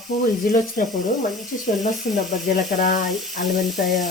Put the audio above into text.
Whistle వచ్చినప్పుడు మంచి smell వస్తుంది అబ్బా, జీలకర్ర అల్లం వెల్లిపాయ.